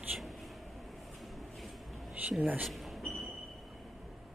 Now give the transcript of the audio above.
신라.